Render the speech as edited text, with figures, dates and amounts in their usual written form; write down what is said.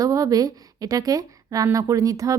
ভালোভাবে এটাকে রান্না করে নিতে হবে।